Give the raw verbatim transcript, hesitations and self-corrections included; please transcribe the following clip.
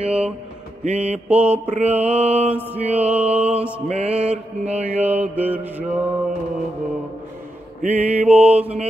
И попрася смертная держава, и вознесся.